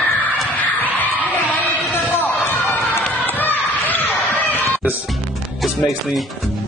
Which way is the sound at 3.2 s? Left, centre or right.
Left.